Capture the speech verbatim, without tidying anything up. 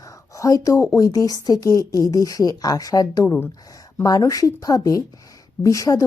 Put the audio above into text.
হয়তো ওই দেশ থেকে এই দেশে আসার দরুন মানসিকভাবে বিষাদ।